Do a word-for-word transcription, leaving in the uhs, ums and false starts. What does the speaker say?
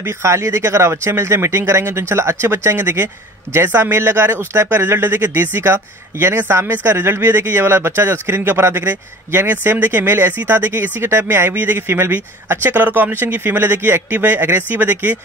अभी खाली है। देखिए अगर आप अच्छे मिलते हैं मीटिंग कराएंगे तो इंशाल्लाह अच्छे बच्चे आएंगे। देखिए जैसा मेल लगा रहे उस टाइप का रिजल्ट है देखिए देसी का, यानी कि सामने इसका रिजल्ट भी है। देखिए ये वाला बच्चा जो स्क्रीन के ऊपर आप देख रहे हैं, यानी सेम देखिए मेल ऐसी था, देखिए इसी के टाइप में आई हुई है। देखिए फीमेल भी अच्छे कलर कॉम्बिनेशन की फीमेल है। देखिए एक्टिव है, एग्रेसिव है। देखिए।